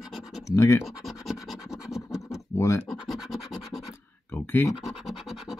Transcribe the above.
Nugget. Wallet. Gold key.